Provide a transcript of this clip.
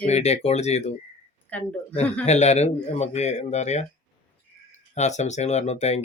Video call ചെയ്തു. കണ്ടു. എല്ലാരും നമുക്ക് എന്താ പറയാ, ആശംസകൾ പറഞ്ഞു. Thank.